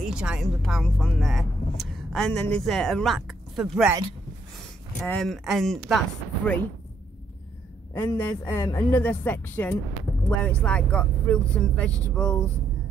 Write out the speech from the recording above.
Each item's £1 from there. And then there's a rack for bread, and that's free. And there's another section where it's like got fruits and vegetables.